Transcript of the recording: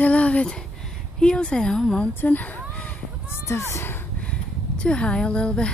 I love it. Hills and mountain. It's just too high a little bit.